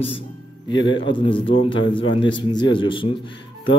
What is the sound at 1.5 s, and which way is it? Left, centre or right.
Speech, left.